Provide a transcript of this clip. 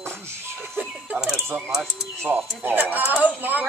I'd have had something nice and soft fall. I hope Mom.